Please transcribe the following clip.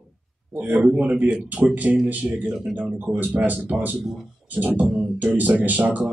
Yeah, we want to be a quick team this year, get up and down the court as fast as possible. Since we play on a 30-second shot clock.